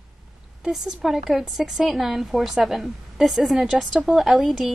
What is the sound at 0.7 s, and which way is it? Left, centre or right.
A woman's voice, centre.